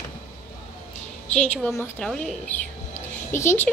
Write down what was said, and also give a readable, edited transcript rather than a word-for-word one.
Gente, eu vou mostrar o lixo. E quem tiver